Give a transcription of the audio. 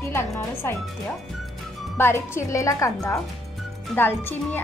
लागणारं साहित्य: बारीक चिरलेला कांदा, दालचिनी.